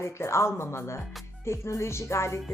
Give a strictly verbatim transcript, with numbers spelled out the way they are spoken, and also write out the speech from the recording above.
Aletler almamalı, teknolojik aletler.